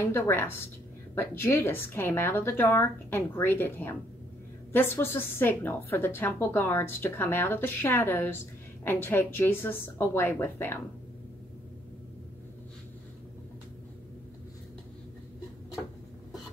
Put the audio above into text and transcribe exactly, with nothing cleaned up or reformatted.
The rest, but Judas came out of the dark and greeted him. This was a signal for the temple guards to come out of the shadows and take Jesus away with them.